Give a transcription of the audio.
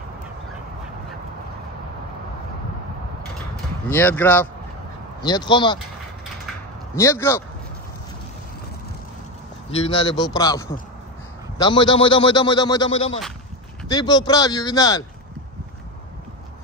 Нет, граф. Нет, Хома. Нет, граф. Ювеналий был прав. Домой, домой, домой, домой, домой, домой, домой. Ты был прав, Ювеналь.